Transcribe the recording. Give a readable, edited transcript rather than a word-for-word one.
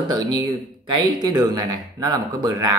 Tự như cái đường này này, nó là một cái bờ rào.